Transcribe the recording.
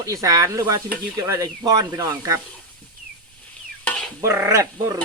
อีสานหรือว่าชีวิตอยู่เกี่ยวอะไรพรพี่น้องครับ บรัดบร